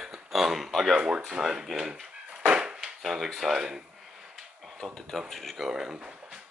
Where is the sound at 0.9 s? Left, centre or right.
Right.